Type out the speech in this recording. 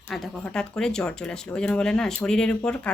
আর দেখো হঠাৎ করে জ্বর চলে আসলো। ওই জন্য বলে না, শরীরের উপর।